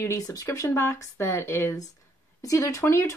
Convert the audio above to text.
Beauty subscription box that is, it's either 20 or